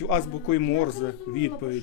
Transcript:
Азбукою Морзе відповідь.